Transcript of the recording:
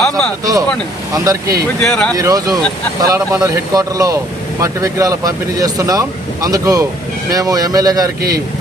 అందరికీ ఈరోజు తల్లాడ మండల హెడ్ క్వార్టర్లో మట్టి విగ్రహాలు పంపిణీ చేస్తున్నాం. అందుకు మేము ఎమ్మెల్యే గారికి